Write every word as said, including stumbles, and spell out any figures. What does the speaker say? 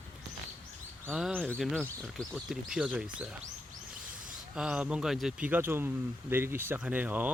아, 여기는 이렇게 꽃들이 피어져 있어요. 아, 뭔가 이제 비가 좀 내리기 시작하네요.